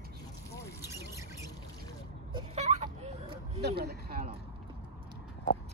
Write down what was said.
那边再开了。